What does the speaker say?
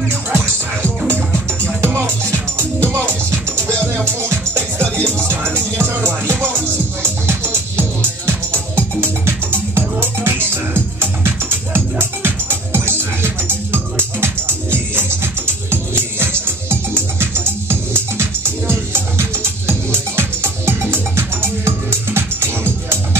West side. Come on, come on. Bow down, fool. Study it. Turn come on. East side. West side. Yeah. Yeah.